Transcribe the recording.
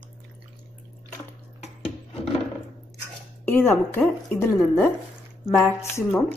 ഇനി നമുക്ക് ഇതിൽ നിന്ന് മാക്സിമം